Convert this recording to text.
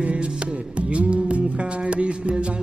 Yum karis.